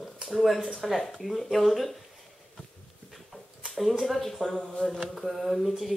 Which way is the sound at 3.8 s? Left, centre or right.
Centre.